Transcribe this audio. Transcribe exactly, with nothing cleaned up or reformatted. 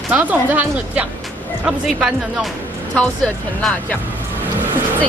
然后这种是它那个酱，它不是一般的那种超市的甜辣酱，是自己。